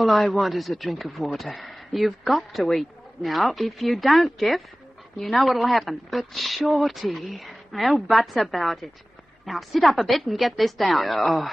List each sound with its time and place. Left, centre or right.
0.0 s speech: centre